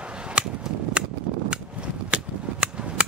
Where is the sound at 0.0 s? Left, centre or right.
Right.